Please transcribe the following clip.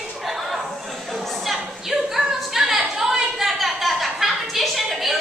So you girls gonna join the competition to be